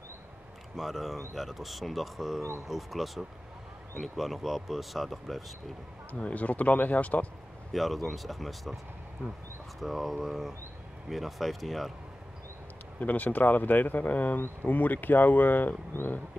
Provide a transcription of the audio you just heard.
Maar ja, dat was zondag hoofdklasse. En ik wou nog wel op zaterdag blijven spelen. Is Rotterdam echt jouw stad? Ja, Rotterdam is echt mijn stad. Echt al meer dan 15 jaar. Je bent een centrale verdediger. Hoe moet ik jou